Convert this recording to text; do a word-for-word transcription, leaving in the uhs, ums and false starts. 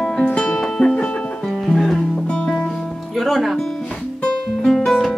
Llorona.